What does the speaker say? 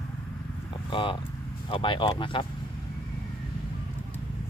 ครับก็เอาใบออกนะครับ